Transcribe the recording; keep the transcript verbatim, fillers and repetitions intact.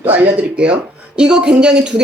또 알려드릴게요. 이거 굉장히 두 개.